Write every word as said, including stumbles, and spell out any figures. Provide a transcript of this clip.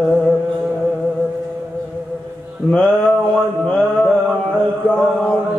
ما ودعك.